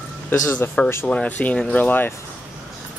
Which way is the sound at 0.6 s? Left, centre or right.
Left.